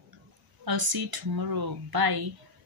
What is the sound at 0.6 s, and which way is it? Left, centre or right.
Speech, right.